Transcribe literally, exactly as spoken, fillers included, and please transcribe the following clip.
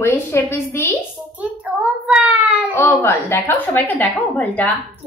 Which shape is this? It is oval. Oval. দেখাও সবাইকে, দেখাও ওভালটা।